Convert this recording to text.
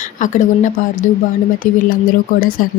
అక్కడ ఉన్న పార్థు, భానుమతి వీళ్ళందరూ కూడా సరదా.